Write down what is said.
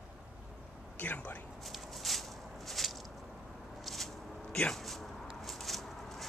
Get him, buddy. Get him.